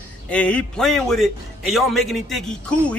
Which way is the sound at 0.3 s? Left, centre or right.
Centre.